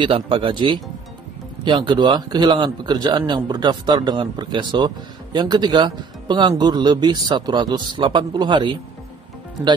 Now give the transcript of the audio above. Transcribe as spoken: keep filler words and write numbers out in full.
Tanpa gaji. Yang kedua, kehilangan pekerjaan yang berdaftar dengan Perkeso. Yang ketiga, penganggur lebih seratus delapan puluh hari. Dan